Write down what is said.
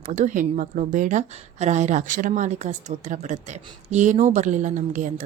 ಹೆಣ್ಮಕ್ಳು ಬೇಡ, ರಾಯರ ಅಕ್ಷರಮಾಲಿಕಾ ಸ್ತೋತ್ರ ಬರುತ್ತೆ. ಏನೂ ಬರಲಿಲ್ಲ ನಮಗೆ ಅಂತ.